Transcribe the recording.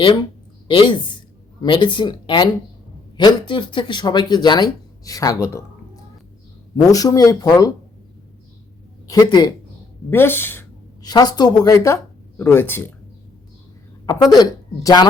MH medicine and health tips থেকে সবাইকে জানাই স্বাগত। মৌসুমি এই ফল খেতে বেশ স্বাস্থ্য উপকারিতা রয়েছে। আপনাদের জানা।